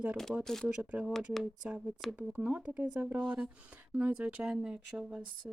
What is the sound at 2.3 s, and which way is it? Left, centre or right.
Speech, right.